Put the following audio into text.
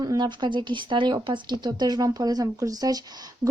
Na przykład z jakiejś starej opaski, to też Wam polecam wykorzystać.